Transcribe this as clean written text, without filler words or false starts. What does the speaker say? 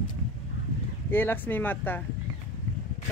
ये लक्ष्मी माता।